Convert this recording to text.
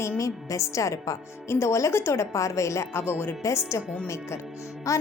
பெஸ்டா இருப்பா. இந்த உலகத்தோட பார்வையில அவ ஒரு best home maker.